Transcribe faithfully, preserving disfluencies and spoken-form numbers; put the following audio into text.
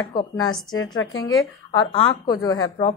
को अपना स्ट्रेट रखेंगे और आँख को जो है प्रॉपर।